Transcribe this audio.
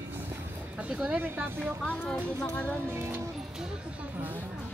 Ati ko na, may tapioca ako, kumakarami.